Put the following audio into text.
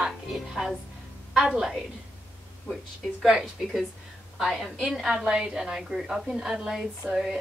It has Adelaide, which is great because I am in Adelaide and I grew up in Adelaide, so